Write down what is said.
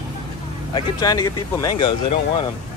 I keep trying to get people mangoes. They don't want them.